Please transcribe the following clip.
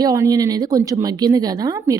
Onion అనేది కొంచెం మగ్గింది కదా, మీరు.